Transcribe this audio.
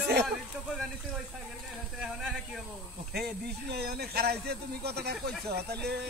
This নিয়ে অনেক খারাইছে, তুমি কথাটা কইছো তাহলে।